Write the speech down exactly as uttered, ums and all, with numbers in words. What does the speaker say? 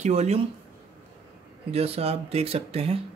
की वॉल्यूम जैसा आप देख सकते हैं।